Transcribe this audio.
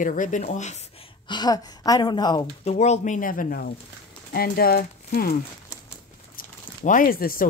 Get a ribbon off? I don't know. The world may never know. And, why is this so